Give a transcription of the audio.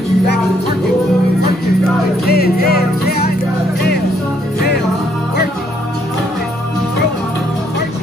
Work it, work it, yeah, yeah, yeah, yeah, yeah. Work it, move it, throw it, work it.